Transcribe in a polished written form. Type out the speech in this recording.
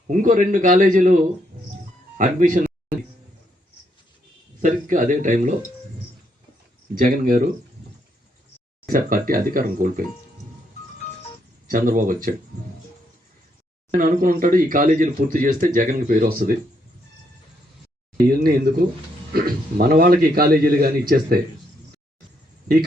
ఇంకో 2 కాలేజీలు అడ్మిషన్. సరిగ్గా అదే టైంలో జగన్ గారు వైఎస్ఆర్ పార్టీ అధికారం కోల్పోయింది. చంద్రబాబు వచ్చాడు. ఆయన అనుకుని ఉంటాడు, ఈ కాలేజీలు పూర్తి చేస్తే జగన్కి పేరు వస్తుంది, ఇవన్నీ ఎందుకు, మన వాళ్ళకి ఈ కాలేజీలు కానీ ఇచ్చేస్తే. ఈ